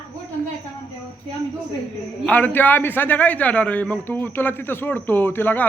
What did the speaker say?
गोठण जायचं म्हणल्यावर ते आम्ही दोघं इकडे. अरे ते आम्ही संध्याकाळी जाणार आहे, मग तू तुला तिथं सोडतो तिला.